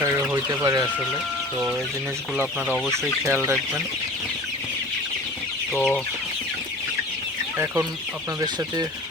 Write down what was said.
হইতে পারে আসলে। তো এই জিনিসগুলো আপনারা অবশ্যই খেয়াল রাখবেন। তো এখন আপনাদের সাথে।